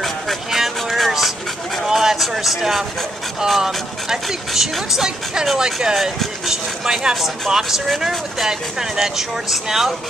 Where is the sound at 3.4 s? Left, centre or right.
Centre.